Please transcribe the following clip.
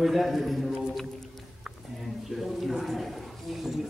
Is that written in the rules and just not have it.